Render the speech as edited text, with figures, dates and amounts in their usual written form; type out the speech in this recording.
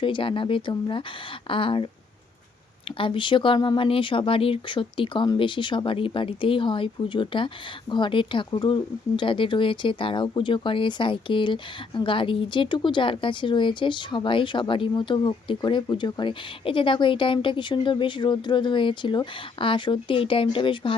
জানাবে তোমরা। আর আর বিশ্বকর্মা মানে সবারই সত্যি কম বেশি সবারই বাড়িতেই হয় পুজোটা। ঘরের ঠাকুরও যাদের রয়েছে তারাও পুজো করে, সাইকেল, গাড়ি যেটুকু যার কাছে রয়েছে সবাই সবারই মতো ভক্তি করে পুজো করে। এই যে দেখো এই টাইমটা কি সুন্দর বেশ রোদ রোদ হয়েছিল, আর সত্যি এই টাইমটা বেশ ভালো।